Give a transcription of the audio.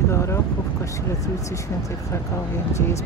Roku w Kościele Trójcy Świętej w Krakowie, gdzie jest.